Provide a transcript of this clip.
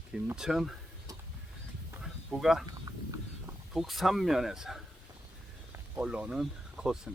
김천 부가 북삼면에서 올라오는 코스입니다.